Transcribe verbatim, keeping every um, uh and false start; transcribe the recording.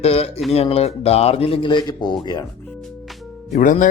ഇനി ഞങ്ങൾ ഡാർജിലിംഗിലേക്ക് പോവുകയാണ്. ഇവിടെ നിന്ന്.